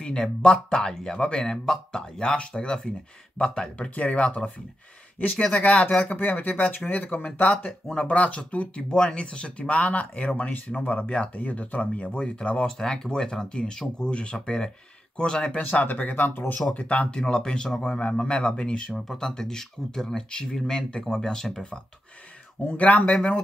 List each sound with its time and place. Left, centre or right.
0.0 s speech: centre
5.6 s speech: left
5.9 s speech: centre
6.1 s speech: left
7.6 s speech: centre
15.5 s speech: left
16.7 s speech: left
18.9 s speech: centre
22.7 s speech: left
23.1 s speech: centre